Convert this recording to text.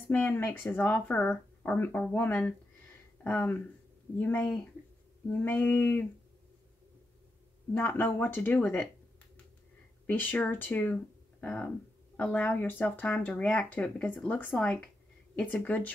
This man makes his offer, or woman, you may not know what to do with it. Be sure to allow yourself time to react to it, because it looks like it's a good